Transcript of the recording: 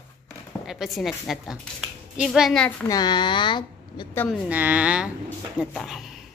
Ay pa si Natnat, oh. Diba, Natnat? Gutom na. Na to.